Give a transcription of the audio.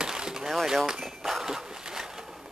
Now I don't.